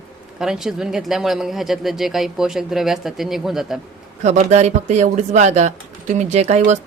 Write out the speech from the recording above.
कारण शिजवून घेतल्यामुळे मग ह्याच्यातले जे काही पोषक द्रव्य असतात ते निघून जातात. खबरदारी फक्त एवढीच बाळगा, तुम्ही जे काही वस्तू